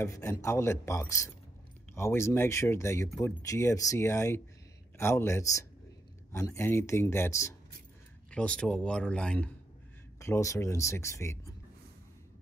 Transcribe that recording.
An outlet box. Always make sure that you put GFCI outlets on anything that's close to a water line, closer than 6 feet.